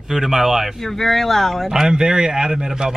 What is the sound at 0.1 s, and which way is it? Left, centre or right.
Speech, centre.